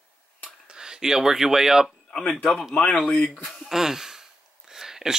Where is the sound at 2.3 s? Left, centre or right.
Centre.